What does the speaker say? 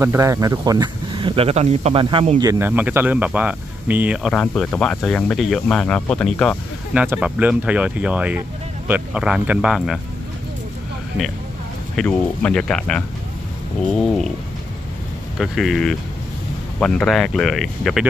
วันแรกนะทุกคน แล้วก็ตอนนี้ประมาณ5 โมงเย็นนะมันก็จะเริ่มแบบว่ามีร้านเปิดแต่ว่าอาจจะยังไม่ได้เยอะมากนะเพราะตอนนี้ก็น่าจะแบบเริ่มทยอยเปิดร้านกันบ้างนะ เนี่ย ให้ดูบรรยากาศนะ โอ้ ก็คือ วันแรกเลยเดี๋ยวไปเดิน